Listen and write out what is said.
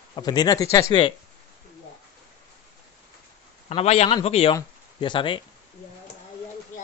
Bendina dices kuwe. Iya. Ana wayangan mbok yong biasane. Ya wayang.